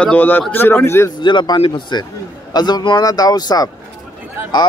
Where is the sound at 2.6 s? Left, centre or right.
Left.